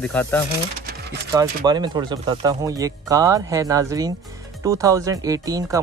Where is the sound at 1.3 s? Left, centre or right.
Centre.